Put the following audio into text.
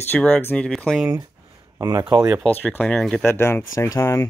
These two rugs need to be cleaned. I'm going to call the upholstery cleaner and get that done at the same time.